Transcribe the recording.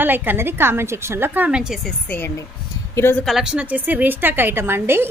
Like అనేది comment సెక్షన్లో comment చేసేసేయండి. ఈరోజు కలెక్షన్ వచ్చేసి రీస్టాక్ ఐటమ్ అండి.